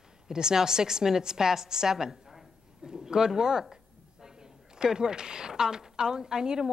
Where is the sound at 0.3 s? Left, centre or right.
Right.